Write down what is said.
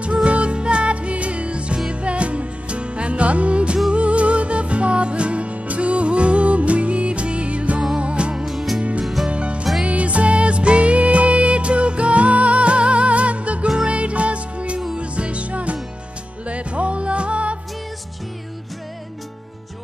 Truth that is given, and unto the Father to whom we belong. Praises be to God, the greatest musician. Let all of his children.